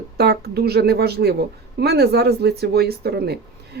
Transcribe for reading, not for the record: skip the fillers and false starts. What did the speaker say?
так дуже неважливо. У мене зараз з лицевої сторони.